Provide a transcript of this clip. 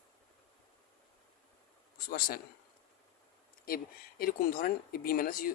বুঝতে পারছেন? এরকম ধরেন B minus you.